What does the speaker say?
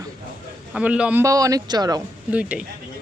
আবার লম্বাও অনেক চড়াও দুইটাই।